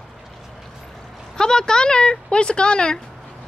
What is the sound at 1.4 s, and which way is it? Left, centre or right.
Speech, centre.